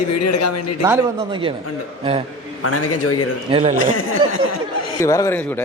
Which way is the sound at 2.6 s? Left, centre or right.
Left.